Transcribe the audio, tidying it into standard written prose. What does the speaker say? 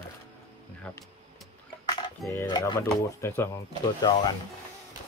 นะครับ โอเคเดี๋ยวเรามาดูในส่วนของตัวจอกัน